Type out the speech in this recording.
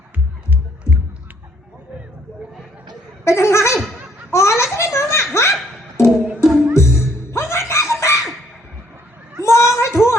เป็นยังไงอ๋อแล้วใช่ไหมมึงอะฮะ พอเงินมาขึ้นมา มองให้ทั่ว